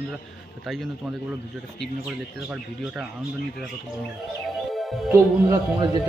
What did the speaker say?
বন্ধুরা, তো তাই জন্য তোমাদেরকে বলবো ভিডিওটা স্কিপ না করে দেখতে থাকো আর ভিডিওটা আনন্দ নিতে থাকো। তো বন্ধুরা তোমরা যেটা